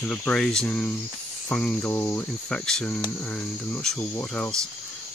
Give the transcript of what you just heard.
Of abrasion, fungal infection, and I'm not sure what else.